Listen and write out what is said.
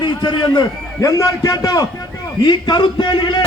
ചെറിയെന്ന്. എന്നാൽ കേട്ടോ, ഈ കറുത്തേനികളെ.